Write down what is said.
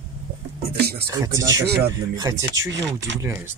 Это ж насколько надо жадными. Хотя, что я удивляюсь?